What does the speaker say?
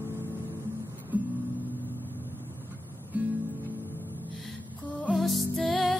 こうして。